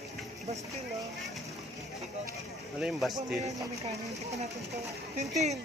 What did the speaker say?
Bastil ah. Ano yung Bastil? Tikman natin to. Tintin!